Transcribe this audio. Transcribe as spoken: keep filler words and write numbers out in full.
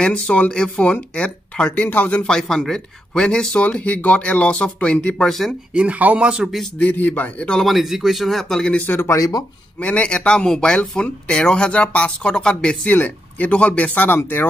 Man sold a phone at thirteen thousand five hundred. When he sold, he got a loss of twenty percent. In how much rupees did he buy? এইটো অলপমান easy question হয়, আপোনালোকে নিশ্চয় এইটো পাৰিব। মানে এটা mobile phone তেৰ হাজাৰ পাঁচশ টকাত বেচিলে, এইটো হ'ল বেচা দাম তেৰ।